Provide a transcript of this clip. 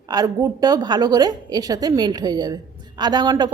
আর গুড়টাও ভালো করে এর সাথে মেল্ট হয়ে যাবে। আধা ঘন্টা।